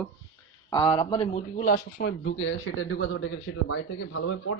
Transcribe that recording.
আর আপনার এই মুরগিগুলো সবসময় ঢুকে সেটা ঢুকাতে সেটার বাইরে থেকে ভালোভাবে।